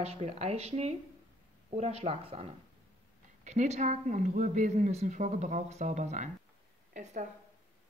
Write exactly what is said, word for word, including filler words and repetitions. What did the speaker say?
Beispiel Eischnee oder Schlagsahne. Knethaken und Rührbesen müssen vor Gebrauch sauber sein. Es darf.